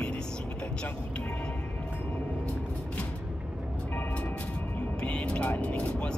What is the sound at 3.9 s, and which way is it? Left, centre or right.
Music, left.